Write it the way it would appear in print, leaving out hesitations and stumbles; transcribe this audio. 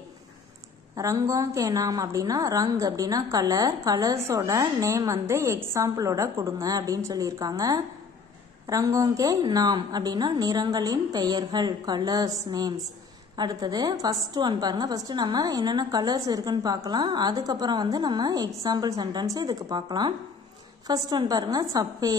ரங்கோं K நாம் அப்படின்னா ரங் அப்படின்னா கலர், கலர்ஸோட நேம் வந்து எக்ஸாம்பிளோட கொடுங்க அப்படின்னு சொல்லியிருக்காங்க. ரங்கோं கே நாம் அப்படின்னா நிறங்களின் பெயர்கள், கலர்ஸ் நேம்ஸ். அடுத்தது ஃபர்ஸ்ட் ஒன் பாருங்க. ஃபர்ஸ்ட் நம்ம என்னென்ன கலர்ஸ் இருக்குன்னு பார்க்கலாம். அதுக்கப்புறம் வந்து நம்ம எக்ஸாம்பிள் சென்டென்ஸ் இதுக்கு பார்க்கலாம். ஃபர்ஸ்ட் ஒன் பாருங்க, சஃபேத்.